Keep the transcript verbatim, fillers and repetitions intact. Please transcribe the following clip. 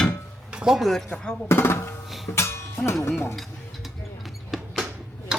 บ่เบิดกะเพราบ่เบิด มันน่ะหลงหม่อง